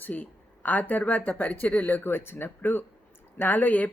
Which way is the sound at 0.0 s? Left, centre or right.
Left.